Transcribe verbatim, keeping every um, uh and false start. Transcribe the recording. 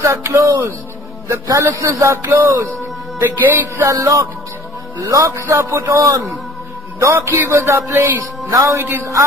Are closed, the palaces are closed, the gates are locked, locks are put on, doorkeepers are placed. Now it is